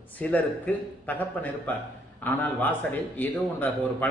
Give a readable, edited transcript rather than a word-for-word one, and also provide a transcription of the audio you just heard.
சிலருக்கு தகப்பன் இருப்பார், ஆனால் வாசலில் ஏதோ ஒன்றாக ஒரு பழ.